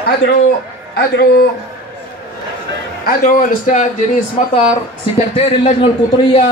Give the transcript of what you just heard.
أدعو الأستاذ جريس مطر سكرتير اللجنة القطرية.